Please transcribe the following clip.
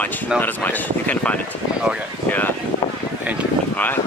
No? Not as much. Okay. You can find it. Okay. Yeah. Thank you. All right.